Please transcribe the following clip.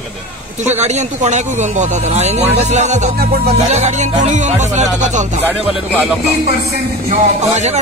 तुझ्या गाडयेन तूं कोणाकूय घेवन भोंवता तर हांवें येवन बसल्यार जाता. तुज्या गाडयेन कोणूय येवन बसल्यार तुका चलता. गाडी वाले तुका. माझ्या.